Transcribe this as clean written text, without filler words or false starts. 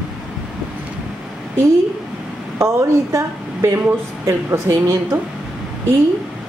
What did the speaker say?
Y ahorita vemos el procedimiento y